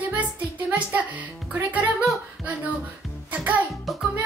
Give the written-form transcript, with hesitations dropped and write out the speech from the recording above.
ますって言ってました。これからも高いお米。